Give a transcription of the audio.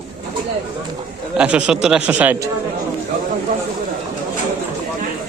170, 160।